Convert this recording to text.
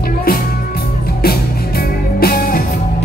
(no speech)